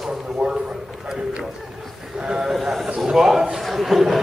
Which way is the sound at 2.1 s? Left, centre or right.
Right.